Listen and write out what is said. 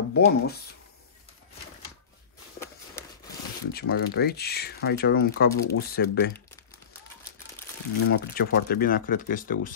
Bonus. Ce mai avem pe aici? Aici avem un cablu USB. Nu mă pricep foarte bine, cred că este USB.